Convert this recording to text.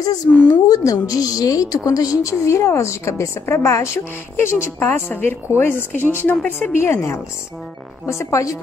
Coisas mudam de jeito quando a gente vira elas de cabeça para baixo e a gente passa a ver coisas que a gente não percebia nelas. Você pode